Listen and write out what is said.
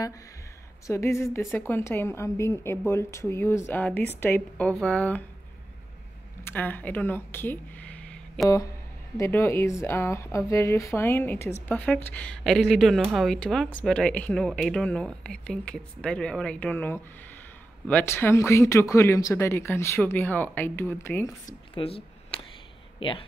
So this is the second time I'm being able to use this type of I don't know, key. So the door is very fine. It is perfect. I really don't know how it works, but I know, I don't know. I think it's that way, or I don't know. But I'm going to call him so that he can show me how I do things, because yeah.